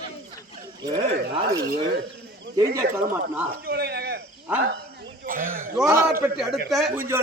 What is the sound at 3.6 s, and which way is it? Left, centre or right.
Speech, right.